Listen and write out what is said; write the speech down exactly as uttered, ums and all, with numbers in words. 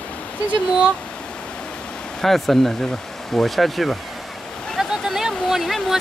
进去摸。太深了，这个，我下去吧。他说真的要摸，你还摸。